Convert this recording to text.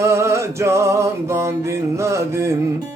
candan dinledim.